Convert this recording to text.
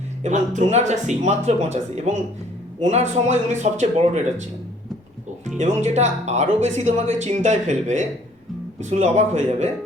এবং মাত্র ওনার 85? মাত্র 85। এবং ওনার সময় উনি সবচেয়ে বড় ট্রেডার ছিলেন। এবং যেটা আরও বেশি তোমাকে চিন্তায় ফেলবে, শুনলে অবাক হয়ে যাবে।